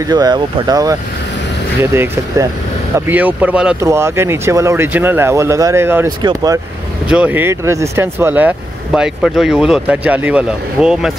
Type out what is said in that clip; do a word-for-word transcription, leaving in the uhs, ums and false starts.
जो है वो फटा हुआ है, ये देख सकते हैं। अब ये ऊपर वाला उतरवा के नीचे वाला ओरिजिनल है वो लगा रहेगा, और इसके ऊपर जो हीट रेजिस्टेंस वाला है बाइक पर जो यूज़ होता है जाली वाला, वो मैं।